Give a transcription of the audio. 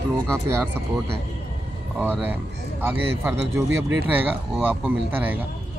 लोगों का प्यार सपोर्ट है और आगे फर्दर जो भी अपडेट रहेगा वो आपको मिलता रहेगा।